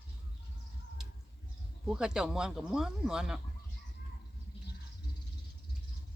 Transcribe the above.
ผู้เขาเจ้าม่วนก็ม่วนม่วนเนาะ